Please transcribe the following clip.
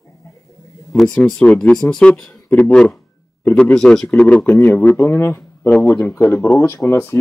800, 2700. Прибор предупреждающая калибровка не выполнена. Проводим калибровочку. У нас